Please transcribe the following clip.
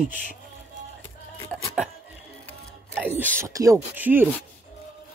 É isso aqui eu tiro.